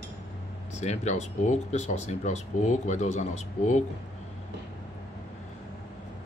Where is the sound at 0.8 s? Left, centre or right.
Left.